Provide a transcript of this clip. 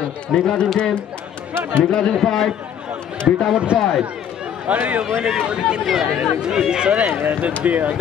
Miklajung 10, Miklajung 5, Birtamod 5.